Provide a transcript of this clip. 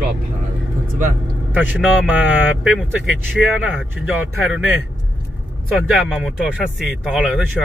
Tam sim no mas peb mus txoj kev tshiab na, tsis nco thaij rau nej. Txoj ncaj mas mus rau sab xis tod lawm tab sis.